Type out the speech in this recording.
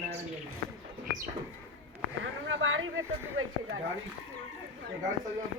তখন আমরা বাড়ির ভেতর ঢুকাইছে গাড়ি। গাড়ি। গাড়ি।